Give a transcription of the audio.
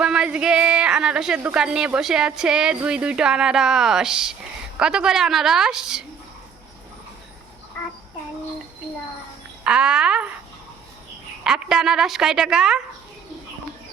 আজকে আনারসের দোকান নিয়ে বসে আছে, দুইটো আনারস। কত করে আনারস? একটা আনারস কয় টাকা?